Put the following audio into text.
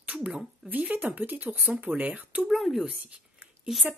Tout blanc, vivait un petit ourson polaire, tout blanc lui aussi. Il s'appelait.